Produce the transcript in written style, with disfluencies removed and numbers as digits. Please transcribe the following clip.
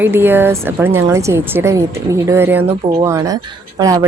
Dears, അപ്പോൾ ഞങ്ങൾ ചേച്ചിയുടെ വീട് വരെ ഒന്ന് പോവാണ്. അപ്പോൾ അവിടെ.